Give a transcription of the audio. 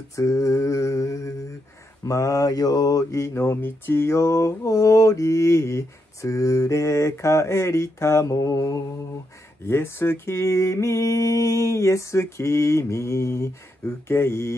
つ。迷いの道より連れ帰りたも。イエス君、イエス君、受け入